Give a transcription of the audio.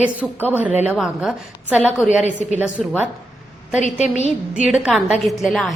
हे सुकं भरलेलं वांगं. चला करूया रेसिपीला सुरुवात. तर इथे मी 1.5 कांदा घेतलेला आहे.